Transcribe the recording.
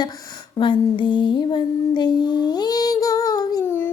Vande Vande Govinda.